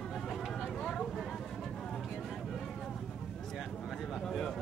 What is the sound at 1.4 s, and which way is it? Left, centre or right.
Vehicle, centre.